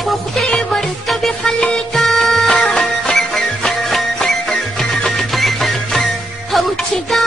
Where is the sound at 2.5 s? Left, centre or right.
Left.